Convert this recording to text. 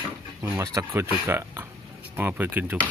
Mas Teguh juga mau bikin juga.